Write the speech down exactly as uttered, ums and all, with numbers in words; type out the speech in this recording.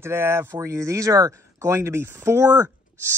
Today I have for you, these are going to be four.